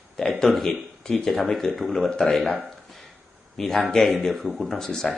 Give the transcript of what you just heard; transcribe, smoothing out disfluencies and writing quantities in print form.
แต่ไอ้ต้นเหตุที่จะทำให้เกิดทุกข์เรียกว่าไตรลักษณ์ มีทางแก้อย่างเดียวคือคุณต้องศึกษา